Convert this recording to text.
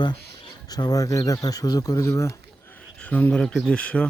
সবাইকে দেখার সুযোগ করে দিবা। সুন্দর একটি দৃশ্য।